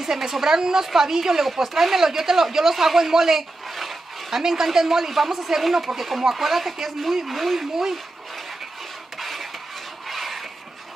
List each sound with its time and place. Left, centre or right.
0.0 s speech: centre
1.4 s speech: centre
9.2 s a sound: centre